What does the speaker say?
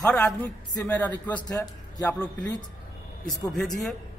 हर आदमी से मेरा रिक्वेस्ट है कि आप लोग प्लीज इसको भेजिए।